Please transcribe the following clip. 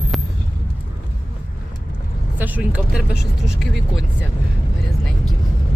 Сашунька, в тебе щось трошки віконця грязненькі.